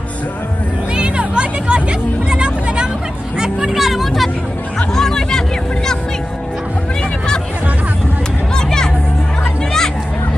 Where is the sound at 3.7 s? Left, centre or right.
Centre.